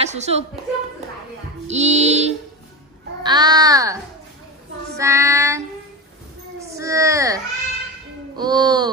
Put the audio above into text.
来数数，1、2、3、4、5。